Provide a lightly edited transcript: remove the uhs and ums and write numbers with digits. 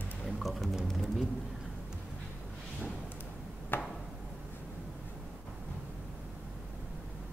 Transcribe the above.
Em có phần mềm Themit.